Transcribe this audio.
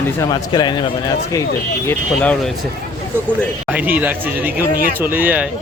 দিয়েছিলাম আজকে লাইনের ব্যাপার, আজকে এই যে গেট খোলাও রয়েছে, বাইরেই রাখছে, যদি কেউ নিয়ে চলে যায়।